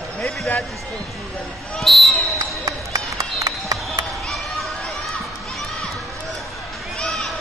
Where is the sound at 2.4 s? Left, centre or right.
Right.